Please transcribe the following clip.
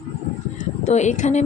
তো এখানে।